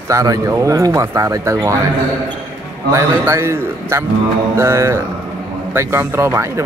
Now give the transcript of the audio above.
Star អូមក Star ទៅមកតែទៅចាំទៅគ្រប់ត្រូលមក។